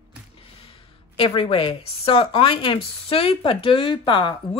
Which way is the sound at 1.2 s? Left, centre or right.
Centre.